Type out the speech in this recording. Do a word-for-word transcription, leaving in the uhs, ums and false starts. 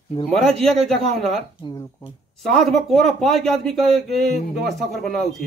मरा जिया के जगह होना। बिल्कुल। साथ में कोरा पाए के आदमी का व्यवस्था कर बनाऊ थी।